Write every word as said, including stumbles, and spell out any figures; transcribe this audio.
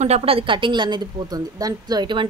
అది కటింగ్లు అనేది పోతుంది. దాంట్లో ఎటువంటి.